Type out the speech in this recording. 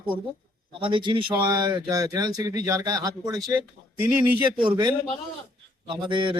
করব। আমাদের যিনি জেনারেল সেক্রেটারি যার গায়ে হাত পড়েছে তিনি নিজে করবেন। আমাদের।